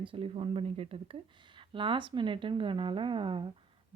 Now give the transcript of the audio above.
சொல்லி ஃபோன் பண்ணி கேட்டதுக்கு லாஸ்ட் மினிட்டுங்கிறனால.